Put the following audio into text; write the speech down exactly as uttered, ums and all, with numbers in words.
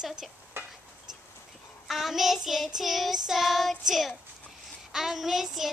So two. I miss you too, so too. I miss you.